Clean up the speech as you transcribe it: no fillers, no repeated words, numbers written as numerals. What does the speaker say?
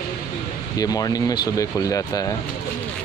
ये मॉर्निंग में सुबह खुल जाता है।